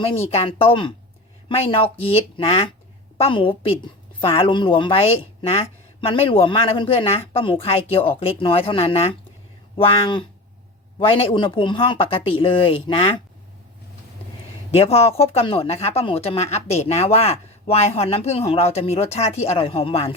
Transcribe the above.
ไม่มีการต้ม ไม่นอกยีสต์นะป้าหมูปิดฝาหลวมๆไว้นะ มันไม่หลวมมากนะเพื่อนๆนะป้าหมูคลายเกลียวออกเล็กน้อยเท่านั้นนะ วาง ไว้ในอุณหภูมิห้องปกติเลยนะ เดี๋ยวพอครบกำหนดนะคะป้าหมูจะมาอัปเดตนะว่าไวน์ฮอนน้ำผึ้งของเราจะมีรสชาติที่อร่อยหอมหวาน